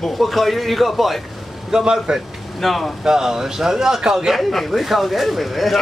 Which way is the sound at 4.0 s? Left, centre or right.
Right.